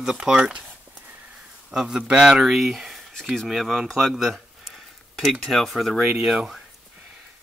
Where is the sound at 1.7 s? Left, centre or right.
Centre.